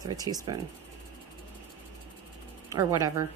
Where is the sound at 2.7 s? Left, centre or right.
Centre.